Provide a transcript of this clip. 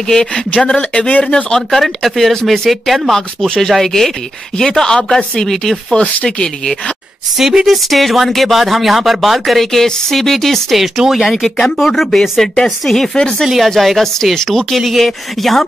General awareness on current affairs में से 10 marks पूछे जाएंगे। ये था आपका सीबीटी फर्स्ट के लिए। सीबीटी स्टेज 1 के बाद हम यहां पर बात करेंगे सीबीटी स्टेज 2, यानी कि computer based test ही फिर से लिया जाएगा स्टेज 2 के लिए। यहां।